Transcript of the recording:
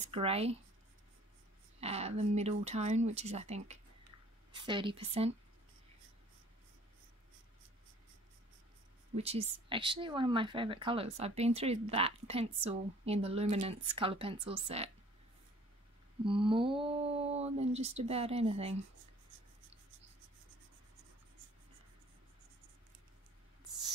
Grey, the middle tone, which is I think 30%, which is actually one of my favorite colors. I've been through that pencil in the Luminance colour pencil set more than just about anything. It's